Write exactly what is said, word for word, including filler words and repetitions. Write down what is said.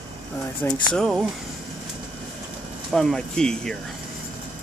I think so. Find my key here.